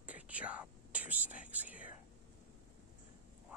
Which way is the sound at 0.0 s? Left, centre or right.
Centre.